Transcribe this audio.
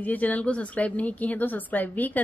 Channel को subscribe नहीं किए हैं तो सब्सक्राइब भी कर।